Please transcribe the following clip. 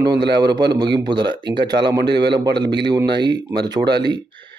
250 రూపాయలు ముగింపు ధర. ఇంకా చాలా మండీలు వేలం పాటలు మిగిలి ఉన్నాయి, మరి చూడాలి.